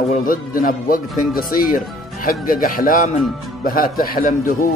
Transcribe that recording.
ولضدنا بوقت قصير، حقق أحلاما بها تحلم دهور.